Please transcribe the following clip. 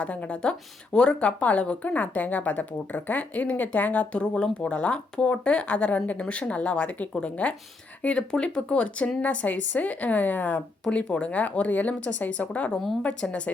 வதங்கினதும் ஒரு கப் அளவுக்கு நான் தேங்காய் பதை போட்டிருக்கேன். நீங்கள் தேங்காய் துருவலும் போடலாம். போட்டு அதை 2 நிமிஷம் நல்லா வதக்கி கொடுங்க. இது புளிப்புக்கு ஒரு சின்ன சைஸு புளி போடுங்க. ஒரு எலுமிச்சை சைஸை கூட ரொம்ப சின்ன சைஸ்.